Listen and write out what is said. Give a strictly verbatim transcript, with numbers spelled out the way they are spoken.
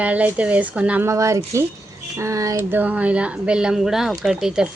అయితే వేసుకున్న అమ్మవారికి. ఇదో ఇలా బెల్లం కూడా ఒకటి.